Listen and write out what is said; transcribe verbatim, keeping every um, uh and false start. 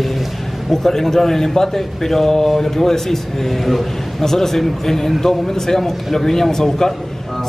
Buscar, encontraron el empate, pero lo que vos decís, eh, nosotros en, en, en todo momento sabíamos lo que veníamos a buscar.